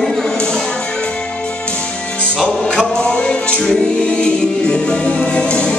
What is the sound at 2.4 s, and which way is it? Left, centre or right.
Music, left.